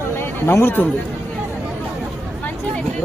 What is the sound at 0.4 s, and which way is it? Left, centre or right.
Speech, left.